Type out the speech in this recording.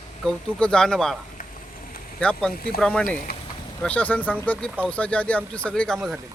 कौतुक जाण बाळा ह्या पंक्तीप्रमाणे प्रशासन सांगतं की पावसाच्या आधी आमची सगळी कामं झाली.